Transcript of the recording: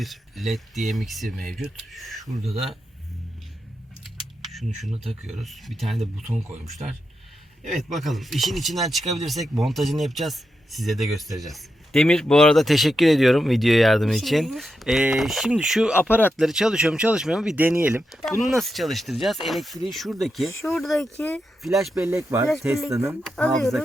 LED DMX'i mevcut. Şurada da şunu takıyoruz. Bir tane de buton koymuşlar. Evet, bakalım işin içinden çıkabilirsek montajını yapacağız. Size de göstereceğiz. Demir, bu arada teşekkür ediyorum video yardımı için. Şimdi şu aparatları çalışıyor mu çalışmıyor mu bir deneyelim. Tamam. Bunu nasıl çalıştıracağız? Elektriği şuradaki flash bellek var. Flash Tesla'nın bellekten hafıza.